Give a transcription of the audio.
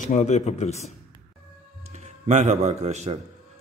Çalışmalarda yapabiliriz. Merhaba arkadaşlar.